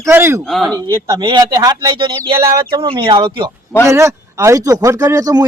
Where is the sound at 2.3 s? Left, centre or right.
Right.